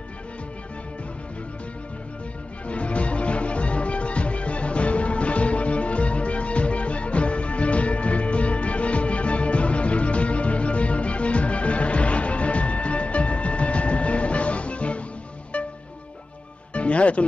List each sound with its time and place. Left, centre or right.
2.7 s music: left
16.7 s music: left